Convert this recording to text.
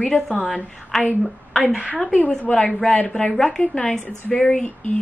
Readathon, I'm happy with what I read, but I recognize it's very